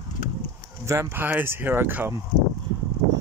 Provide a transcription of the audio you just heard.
Vampires, here I come.